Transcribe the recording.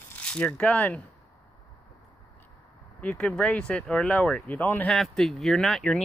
Your gun, you can raise it or lower it. You don't have to, your